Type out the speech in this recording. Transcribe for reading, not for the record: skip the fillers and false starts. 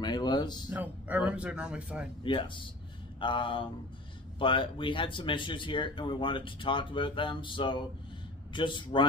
Eh, Liz? No, our rooms are normally fine. Yes. But we had some issues here and we wanted to talk about them. So just run.